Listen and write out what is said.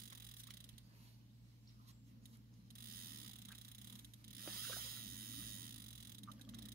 (no speech)